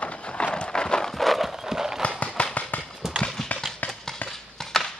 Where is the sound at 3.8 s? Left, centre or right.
Left.